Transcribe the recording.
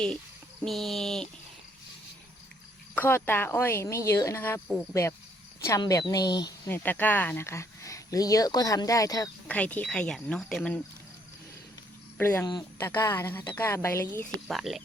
มี ข้อตาอ้อยไม่เยอะนะคะ ปลูกแบบชำแบบในตะกร้านะคะ หรือเยอะก็ทำได้ถ้าใครที่ขยันเนาะแต่มัน เปลืองตะกร้านะคะ ตะกร้าใบละ20 บาทแหละ